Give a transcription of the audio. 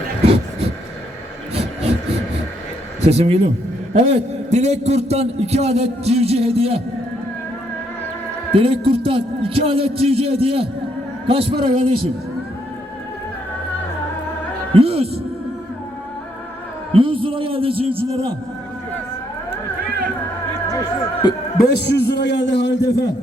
Sesim geliyor mu? Evet, Dilek Kurt'tan 2 adet civciv hediye. Dilek Kurt'tan 2 adet civciv hediye. Kaç para kardeşim? 100. 100 lira geldi civcivlere. 500 lira geldi Halit Efe.